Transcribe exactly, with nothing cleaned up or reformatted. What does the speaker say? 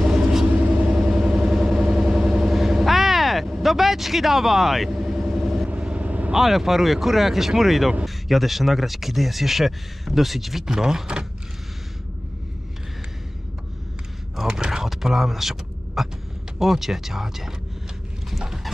E, do beczki dawaj! Ale paruje, kurwa, jakieś chmury idą. Jadę jeszcze nagrać, kiedy jest jeszcze dosyć widno. Dobra, odpalamy naszą... A, o cie, ciacie.